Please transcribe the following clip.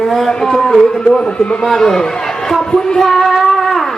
นะฮะช่วยกรี๊ดกันด้วยขอบคุณมากๆเลย ขอบคุณค่ะ